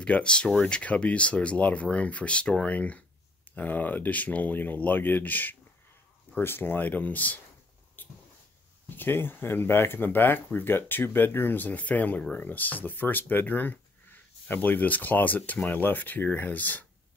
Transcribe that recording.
We've got storage cubbies, so there's a lot of room for storing additional, luggage, personal items. Okay, and back in the back, we've got two bedrooms and a family room. This is the first bedroom. I believe this closet to my left here has